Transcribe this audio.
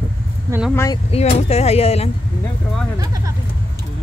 Menos mal iban ustedes ahí adelante.